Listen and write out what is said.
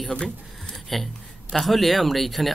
হবে। হ্যাঁ, তাহলে আমরা এখানে।